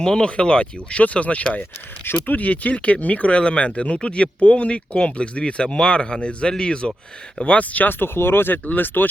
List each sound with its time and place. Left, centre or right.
0.0 s speech: centre; by 9.0 s left